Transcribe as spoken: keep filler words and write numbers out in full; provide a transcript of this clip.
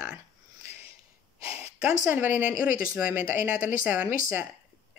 Kansainvälinen yritystoiminta ei näytä lisäävän missä.